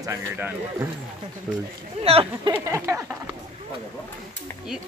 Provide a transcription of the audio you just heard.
Time you're done. No. You.